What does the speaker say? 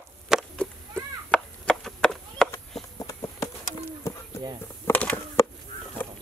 Yeah.